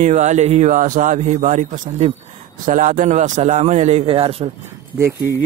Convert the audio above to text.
वालेहि व असहाबिही बारिक वसल्लम सलातन व सलामन अलैका या रसूल। देखिए।